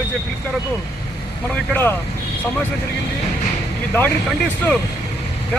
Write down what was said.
పిలుపు మేరకు మనం ఇక్కడ సమావేశం జరిగింది. ఈ దాడిని ఖండిస్తూ.